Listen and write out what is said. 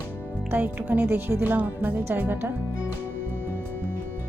তাই একটুখানি দেখিয়ে দিলাম আপনাদের জায়গাটা।